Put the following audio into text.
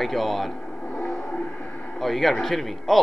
God. Oh, you gotta be kidding me. Oh.